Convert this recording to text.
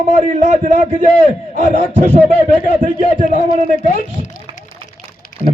મારી લાજ રાખજે. આ રાક્ષસો બે ભેગા થઈ ગયા છે, રાવણ અને કંસ. અને